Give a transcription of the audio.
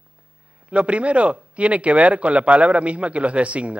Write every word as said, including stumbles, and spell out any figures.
Lo primero tiene que ver con la palabra misma que los designa.